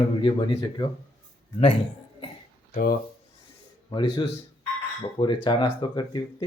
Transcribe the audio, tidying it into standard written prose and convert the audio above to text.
Video બની શક્યો નહીં. તો મળીશું બપોરે ચા નાસ્તો કરતી વખતે.